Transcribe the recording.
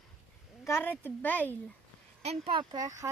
Gareth Bale, Mbappe.